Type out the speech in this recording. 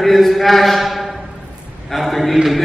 His passion. After he